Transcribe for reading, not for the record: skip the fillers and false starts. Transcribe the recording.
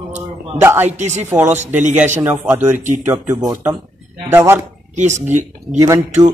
The ITC follows delegation of authority top to bottom. The work is given to